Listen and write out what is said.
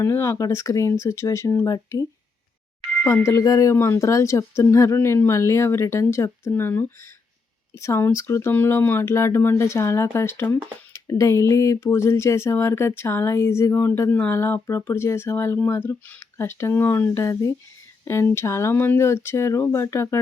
అక్కడ screen situation బట్టి. పంతులు గారు మంత్రాలు చెప్తున్నారు. నేను మళ్ళీ అవి రిటర్న్ చెప్తున్నాను. సంస్కృతంలో మాట్లాడడం అంటే చాలా కష్టం. డైలీ పూజలు చేసేవారికి అది చాలా ఈజీగా ఉంటుంది. నాలా అప్పుడప్పుడు చేసే వాళ్ళకి మాత్రం కష్టంగా ఉంటుంది. అండ్ చాలామంది వచ్చారు. బట్ అక్కడ.